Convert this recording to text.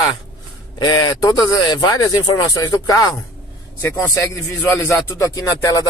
Várias informações do carro. Você consegue visualizar tudo aqui na tela da